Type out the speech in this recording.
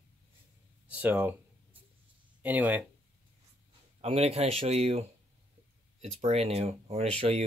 So anyway, I'm going to kind of show you, it's brand new. I'm going to show you